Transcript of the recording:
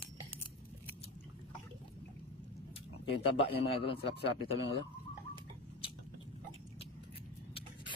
Ito yung taba niya mga idol, sarap-sarap dito mga idol.